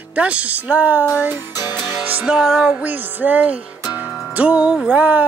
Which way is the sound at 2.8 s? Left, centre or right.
Right.